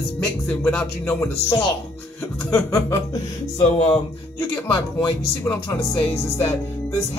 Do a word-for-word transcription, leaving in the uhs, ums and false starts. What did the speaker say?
Mixing without you knowing the song. So um, you get my point. You see what I'm trying to say is, is that this.